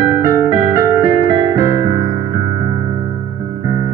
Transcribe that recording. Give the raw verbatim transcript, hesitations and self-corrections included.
(no speech)